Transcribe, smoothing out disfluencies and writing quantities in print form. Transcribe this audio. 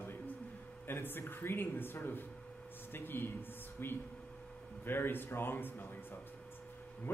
Leaves. And it's secreting this sort of sticky, sweet, very strong smelling substance. And what